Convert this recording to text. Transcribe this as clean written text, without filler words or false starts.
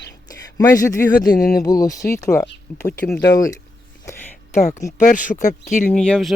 Майже 2 години не було світла, потім дали. Так, першу коптільню я вже.